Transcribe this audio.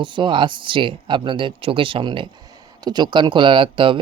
আসছে আপনাদের চোখের সামনে, তো চোখ কান খোলা রাখতে হবে।